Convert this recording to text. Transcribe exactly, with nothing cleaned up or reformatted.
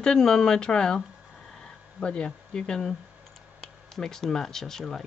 Didn't on my trial, but yeah, you can mix and match as you like.